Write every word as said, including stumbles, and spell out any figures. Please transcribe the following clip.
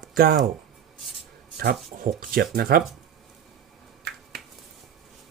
เก้าทับหกสิบเจ็ด นะครับ